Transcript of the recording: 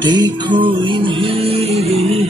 देखो इन्हें।